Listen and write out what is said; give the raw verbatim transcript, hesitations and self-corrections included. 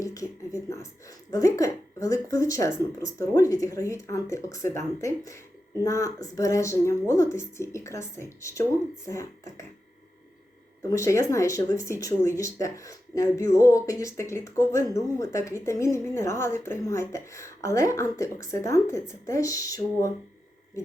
Тільки від нас. Велика, велик, величезну просто роль відіграють антиоксиданти на збереження молодості і краси. Що це таке? Тому що я знаю, що ви всі чули, їжте білок, їжте клітковину, так, вітаміни, мінерали приймайте. Але антиоксиданти – це те, що